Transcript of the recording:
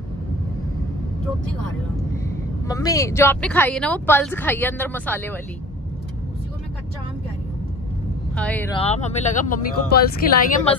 चौथी खा रही हूँ। मम्मी जो आपने खाई है ना वो पल्स खाई है अंदर मसाले वाली। उसी को मैं कच्चा आम कह रही हूँ। हाय राम, हमें लगा मम्मी को पल्स खिलाएंगे।